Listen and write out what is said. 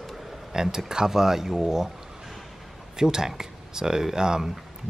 and to cover your fuel tank. So